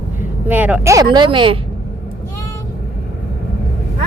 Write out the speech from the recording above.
แม่ดอกเอ็มเลยแม่